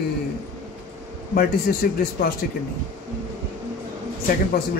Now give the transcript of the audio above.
Multicystic dysplastic kidney. Second possibility.